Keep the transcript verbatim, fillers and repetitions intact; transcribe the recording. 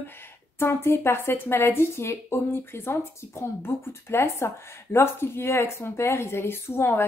teinté par cette maladie qui est omniprésente, qui prend beaucoup de place. Lorsqu'il vivait avec son père, ils allaient souvent en vacances.